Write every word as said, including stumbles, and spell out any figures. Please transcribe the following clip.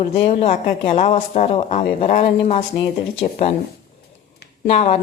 గురుదేవులు అక్కడికి ఎలా వస్తారో ఆ వివరాలన్నీ మా స్నేహితుడికి చెప్పాను. నా.